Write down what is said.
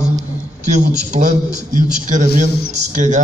teve o desplante e o descaramento de se cagar.